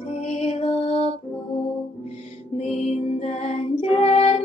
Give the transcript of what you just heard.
Télapó, minden gyermek.